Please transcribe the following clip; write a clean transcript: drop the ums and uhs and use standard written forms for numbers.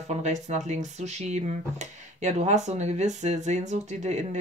Von rechts nach links zu schieben. Ja, du hast so eine gewisse Sehnsucht, die dir in